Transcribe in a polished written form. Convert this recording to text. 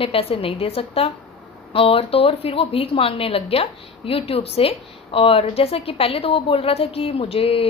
पैसे नहीं दे सकता। और तो और फिर वो भीख मांगने लग गया यूट्यूब से। और जैसा कि पहले तो वो बोल रहा था कि मुझे